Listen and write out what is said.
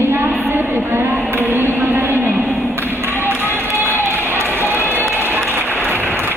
Se prepara Eli Macarena.